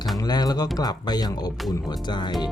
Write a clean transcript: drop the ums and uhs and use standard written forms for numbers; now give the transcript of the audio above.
ครั้งแรกแล้วก็กลับไปอย่างอบอุ่นหัวใจ